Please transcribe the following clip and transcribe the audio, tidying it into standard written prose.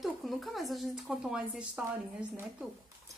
Tuco? Nunca mais a gente contou umas historinhas, né, Tuco?